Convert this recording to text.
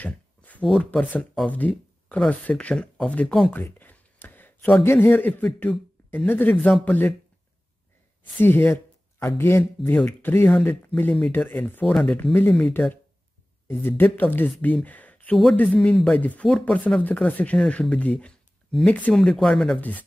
4% of the cross section of the concrete. So again here, if we took another example, let's see here, again we have 300 millimeter and 400 millimeter is the depth of this beam. So what does it mean by the 4% of the cross section area should be the maximum requirement of this?